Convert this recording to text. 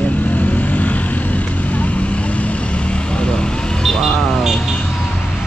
Wow.